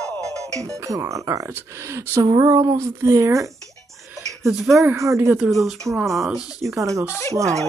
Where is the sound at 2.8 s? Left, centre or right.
Right.